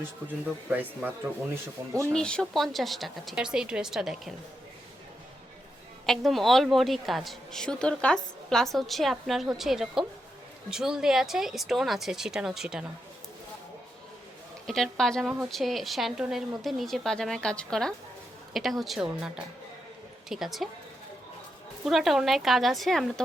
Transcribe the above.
পর্যন্ত প্রাইস মাত্র 1950। 1950 টাকা, ঠিক আছে। এই ড্রেসটা দেখেন, একদম অল বডি কাজ, সুতোর কাজ, প্লাস হচ্ছে আপনার হচ্ছে এরকম ঝুল দেওয়া আছে, স্টোন আছে ছিটানো ছিটানো। এটার পাজামা হচ্ছে শ্যান্টনের মধ্যে, নিচে পাজামায় কাজ করা। এটা হচ্ছে ওড়নাটা, ঠিক আছে, পুরোটা ওড়নায় কাজ আছে। আমরা তো।